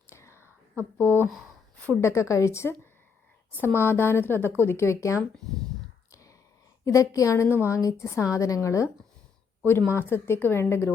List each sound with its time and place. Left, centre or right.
0.1 s whispering: left
1.0 s speech: left
3.8 s a woman's voice: left
6.1 s whispering: left
6.8 s a woman's voice: left
7.3 s speech: left
7.8 s a woman's voice: left
9.6 s speech: left